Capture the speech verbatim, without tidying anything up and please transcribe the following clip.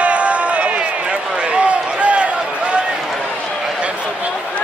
I was never a autograph person. I had so many.